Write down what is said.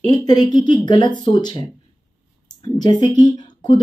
एक तरीके की गलत सोच है। जैसे कि खुद।